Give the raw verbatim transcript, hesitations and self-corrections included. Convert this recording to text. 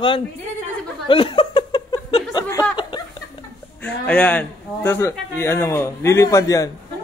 Dito, dito sa baba. Dito sa baba. Ayan. Tapos, i- ano mo, lilipad yan.